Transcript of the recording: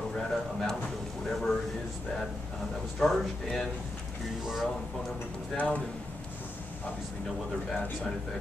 Rata amount of whatever it is that was charged, and your URL and phone number comes down, and obviously no other bad side effects.